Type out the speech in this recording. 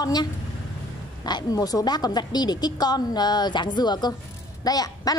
Nhá. Đấy, một số bác còn vặt đi để kích con dáng dừa cơ. Đây ạ, bác.